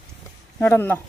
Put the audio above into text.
ഇവിടെ നിന്നോ.